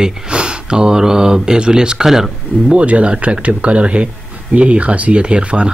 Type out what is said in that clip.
और as well as colour बहुत ज़्यादा अट्रैक्टिव कलर है। यही खासियत है इरफान।